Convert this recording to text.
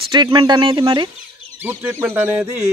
Treatment అనేది మరి? Route treatment అనేది.